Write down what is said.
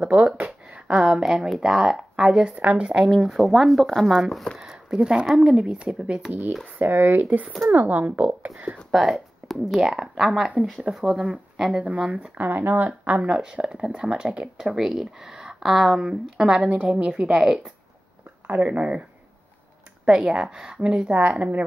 Book and read that. I'm just aiming for one book a month because I am going to be super busy. So this isn't a long book, but yeah, I might finish it before the end of the month. I might not. I'm not sure. It depends how much I get to read. It might only take me a few days. I don't know. But yeah, I'm going to do that, and I'm going to